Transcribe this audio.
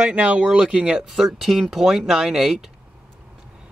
Right now we're looking at 13.98.